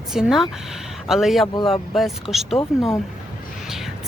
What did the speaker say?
Ціна, але я була безкоштовно.